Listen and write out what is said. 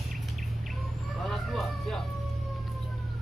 Balas 2, siap.